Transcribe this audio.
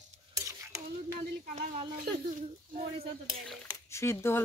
হলুদ না দিলে কালার ভালো হবে না। মরিচও তো দেয় নাই। সিদ্ধ।